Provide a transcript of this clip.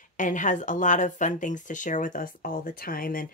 and has a lot of fun things to share with us all the time. And